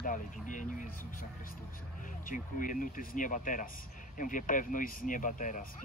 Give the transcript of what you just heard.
Dalej w imieniu Jezusa Chrystusa. Dziękuję, nuty z nieba teraz. Ja mówię pewność z nieba teraz.